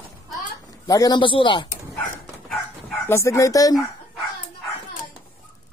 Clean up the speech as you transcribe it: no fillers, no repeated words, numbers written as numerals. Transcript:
Ha? Lagyan ng basura. Plastic na itim.